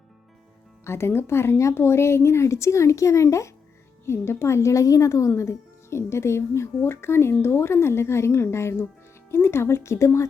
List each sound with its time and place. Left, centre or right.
0.9 s speech: left
4.0 s a woman's voice: left